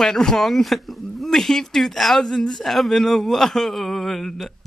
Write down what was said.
Went wrong, but leave 2007 alone.